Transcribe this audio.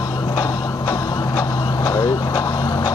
Right.